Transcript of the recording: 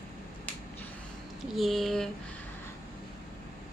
ये।